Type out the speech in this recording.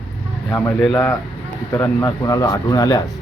ह्या महिलेला इतरांना कोणाला आढळून आल्यास.